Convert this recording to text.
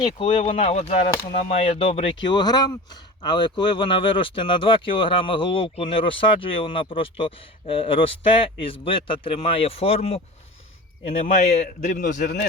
Коли вона, от зараз вона має добрий кілограм, але коли вона виросте на 2 кілограми, головку не розсаджує, вона просто росте і збита, тримає форму і не має дрібнозернистих.